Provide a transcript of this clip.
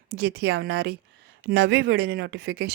જેથી આવનારી નવી વિડીયોની નોટિફિકેશન.